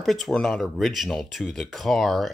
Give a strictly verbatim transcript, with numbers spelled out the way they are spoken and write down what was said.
Carpets were not original to the car.